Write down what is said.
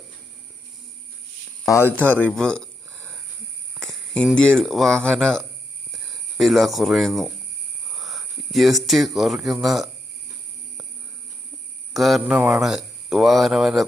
ആദ്യത്തെ അറിയിപ്പ്, ഇന്ത്യയിൽ വാഹന വില കുറയുന്നു. GST കുറയ്ക്കുന്ന കാരണമാണ് വാഹന വില.